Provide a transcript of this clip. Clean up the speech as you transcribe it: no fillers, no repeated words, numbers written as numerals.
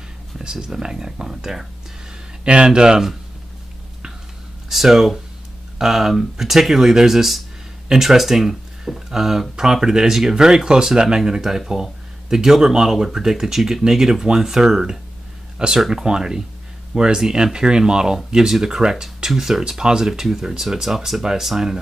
This is the magnetic moment there. And particularly there's this interesting property that as you get very close to that magnetic dipole, the Gilbert model would predict that you get negative 1/3 a certain quantity, whereas the Amperian model gives you the correct 2/3, positive 2/3, so it's opposite by a sign